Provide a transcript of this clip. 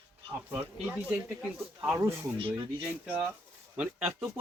আপনার এই ডিজাইনটা কিন্তু আরো সুন্দর। এই ডিজাইনটা মানে এত।